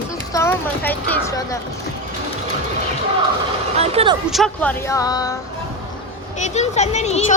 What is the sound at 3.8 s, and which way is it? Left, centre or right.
Speech, centre.